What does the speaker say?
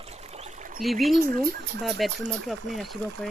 Living room বা বেডৰুমতো আপুনি ৰাখিব পাৰে।